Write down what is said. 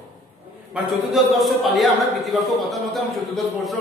মানে চতুর্দশ বর্ষ পালিয়ে আমরা পিতৃবাক্য কথা মতো আমরা চতুর্দশ বর্ষ।